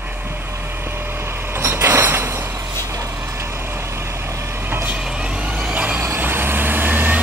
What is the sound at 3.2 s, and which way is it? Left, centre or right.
Vehicle, right.